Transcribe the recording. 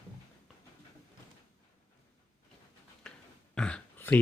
อ่ะ